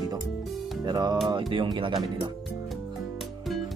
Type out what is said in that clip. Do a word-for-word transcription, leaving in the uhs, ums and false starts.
Dito. Pero ito yung ginagamit nila.